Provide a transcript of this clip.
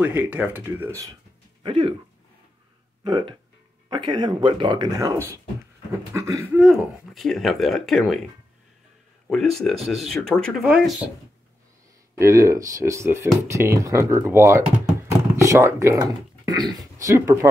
Hate to have to do this. I do. But I can't have a wet dog in the house. No, we can't have that, can we? What is this? Is this your torture device? It is. It's the 1500 watt shotgun super power.